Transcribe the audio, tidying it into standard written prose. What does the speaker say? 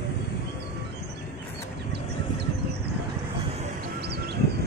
(no speech)